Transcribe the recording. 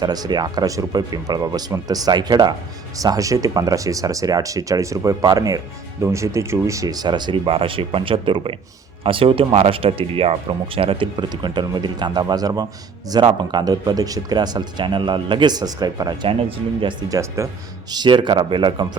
सरासरी 1100 रुपये. पिंपळगाव बसवंत सायखेडा 600 ते 1500, सरासरी 840 रुपये. पारनेर 200 ते 2400, सरासरी 1275 रुपये. असे होते महाराष्ट्रातील या प्रमुख शहरातील प्रति क्विंटलमधील कांदा बाजारभाव. जर आपण कांदा उत्पादक शेतकरी असाल तर चॅनलला लगेच सबस्क्राईब करा. चॅनलची लिंक जास्तीत जास्त शेअर करा. Bell icon.